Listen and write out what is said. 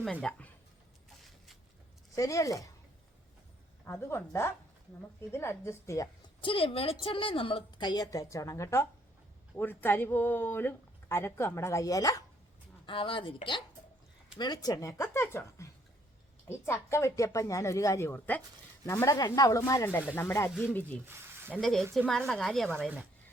ശരിയല്ലേ? അതുകൊണ്ട് നമുക്കിതിൽ അഡ്ജസ്റ്റ് ചെയ്യാം. ഇച്ചിരി വെളിച്ചെണ്ണ നമ്മൾ കയ്യെ തേച്ചോണം കേട്ടോ. ഒരു തരി പോലും അരക്ക് നമ്മുടെ കയ്യേല ആവാതിരിക്കാൻ വെളിച്ചെണ്ണയൊക്കെ തേച്ചോണം. ഈ ചക്ക വെട്ടിയപ്പം ഞാനൊരു കാര്യം ഓർത്തെ, നമ്മുടെ രണ്ടവളുമാരുണ്ടല്ലോ, നമ്മുടെ അജിയും വിജിയും, എന്റെ ചേച്ചിമാരുടെ കാര്യമാണ് പറയുന്നത്.